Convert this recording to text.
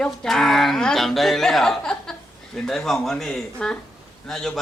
ยกเจ้า จ๋ำได้แล้ว เป๋นได้พ่องวันนี้ ฮะ นโยบ